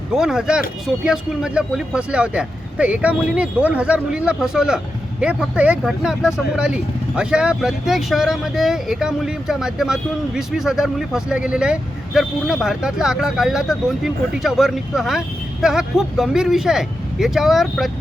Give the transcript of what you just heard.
2000 Sofia स्कूलमधल्या मुली फसल्या होत्या, तर एका मुलीने 2000 मुलींना फसवलं. हे फक्त एक घटना आपल्या समोर आली. अशा प्रत्येक शहरामध्ये एका मुलीच्या माध्यमातून 20-20 हजार मुली फसल्या गेलेल्या आहे. जर पूर्ण भारतातला आकडा काढला तर 2-3 कोटीच्या वर निघतो हा. तर हा खूप गंभीर विषय आहे. याच्यावर.